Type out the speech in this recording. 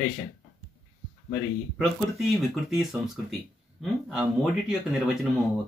మరి ప్రకృతి, వికృతి, సంస్కృతి ఆ మూడిటి యొక్క నిర్వచనము.